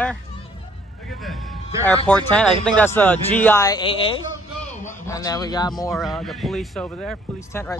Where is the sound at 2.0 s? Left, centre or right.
Centre.